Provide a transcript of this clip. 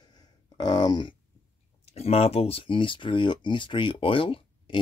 Marvel's Mystery Oil.